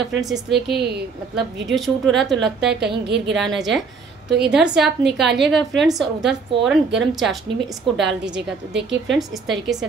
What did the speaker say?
Friends, इसलिए कि मतलब वीडियो शूट हो रहा है तो लगता है कहीं गिर गिरा ना जाए। तो इधर से आप निकालिएगा फ्रेंड्स और उधर फ़ौरन गर्म चाशनी में इसको डाल दीजिएगा। तो देखिए फ्रेंड्स, इस तरीके से।